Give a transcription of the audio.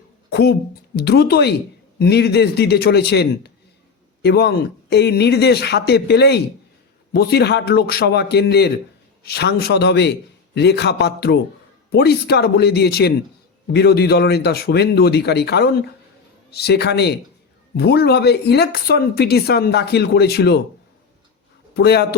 খুব দ্রুতই নির্দেশ দিতে চলেছেন এবং এই নির্দেশ হাতে পেলেই বসিরহাট লোকসভা কেন্দ্রের সাংসদ হবে রেখা পাত্র, পরিষ্কার বলে দিয়েছেন বিরোধী দলনেতা শুভেন্দু অধিকারী। কারণ সেখানে ভুলভাবে ইলেকশন পিটিশন দাখিল করেছিল প্রয়াত।